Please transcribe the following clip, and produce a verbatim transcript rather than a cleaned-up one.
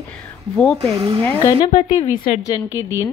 वो पहनी है। गणपति विसर्जन के दिन।